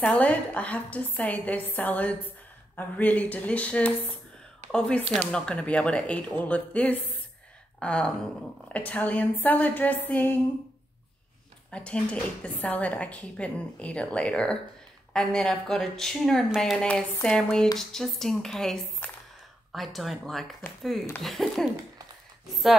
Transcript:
Salad, I have to say their salads are really delicious. Obviously, I'm not going to be able to eat all of this. Italian salad dressing. I tend to eat the salad. I keep it and eat it later. And then I've got a tuna and mayonnaise sandwich just in case I don't like the food. So